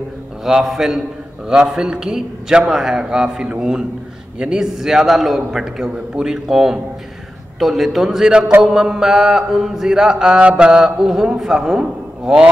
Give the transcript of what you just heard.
गाफिल, गाफिल की जमा है गाफिलून, यानी ज़्यादा लोग भटके हुए, पूरी कौम। तो लितुनज़िरा कौमम मा उनज़िरा आबाउहुम फहुम।